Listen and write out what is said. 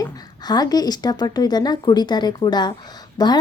ಹಾಗೆ ಇಷ್ಟಪಟ್ಟು ಇದನ್ನು ಕುಡಿತಾರೆ ಕೂಡ. ಬಹಳ.